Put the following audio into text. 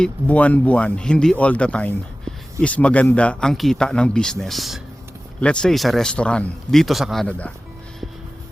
Buwan-buwan, hindi all the time is maganda ang kita ng business. Let's say sa restaurant dito sa Canada.